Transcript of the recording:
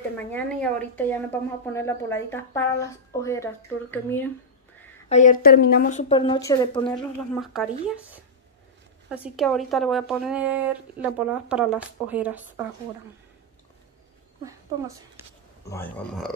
De mañana y ahorita ya nos vamos a poner las voladitas para las ojeras, porque miren, ayer terminamos super noche de ponernos las mascarillas. Así que ahorita le voy a poner las voladas para las ojeras ahora. Bueno, póngase. Vaya, vamos a ver.